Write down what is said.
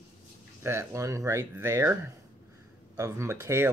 That one right there of Micaiah